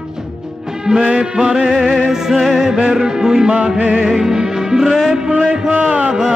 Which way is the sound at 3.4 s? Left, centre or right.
Right.